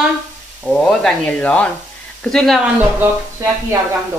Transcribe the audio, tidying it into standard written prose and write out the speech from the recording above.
Oh, Danielón. Que estoy grabando vlog, estoy aquí hablando.